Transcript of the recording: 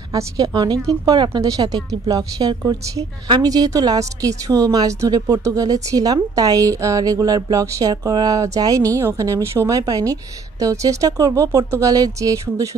আজকে অনেকদিন পর আপনাদের সাথে একটি ব্লগ শেয়ার করছি। আমি যেহেতু লাস্ট কিছু মাস ধরে পর্তুগালে ছিলাম, তাই regular blog share করা যায়নি, ওখানে আমি সময় পাইনি। তো চেষ্টা করব পর্তুগালের যে সুন্দর